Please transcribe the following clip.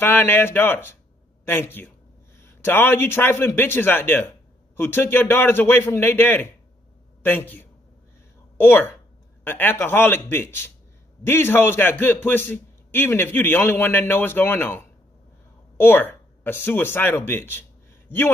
Fine ass daughters. Thank you. To all you trifling bitches out there who took your daughters away from their daddy, thank you. Or an alcoholic bitch. These hoes got good pussy, even if you the only one that know what's going on. Or a suicidal bitch. You